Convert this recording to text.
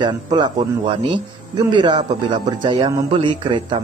Dan pelakon Wany gembira apabila berjaya membeli kereta.